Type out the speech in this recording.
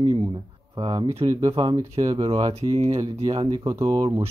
میمونه و می‌تونید بفهمید که به راحتی این LED indicator.